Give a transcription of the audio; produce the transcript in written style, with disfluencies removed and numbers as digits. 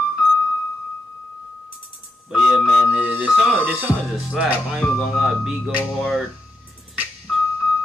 But yeah, man, the song is a slap. I ain't even gonna lie. Beat go hard.